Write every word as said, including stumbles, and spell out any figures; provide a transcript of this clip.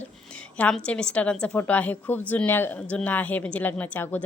ह्या आमच्या मिस्टरांचा फोटो आहे, खूप जुन्या जुना आहे, म्हणजे लग्नाच्या अगोदर.